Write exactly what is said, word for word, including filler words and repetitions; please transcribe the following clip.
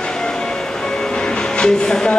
Destacar.